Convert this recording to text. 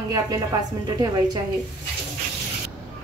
वांगे आपल्याला 5 मिनिटं ठेवायचे आहे.